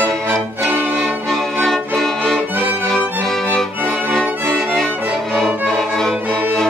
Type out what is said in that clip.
(no speech)